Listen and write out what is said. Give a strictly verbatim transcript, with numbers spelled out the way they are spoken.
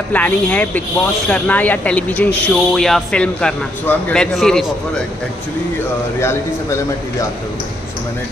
Planning है big boss करना या टेलीविजन शो या फिल्म करना, web So I am getting a lot of series? Offer actually. Reality से पहले मैं टीवी एक्टर हूँ, सो मैंने।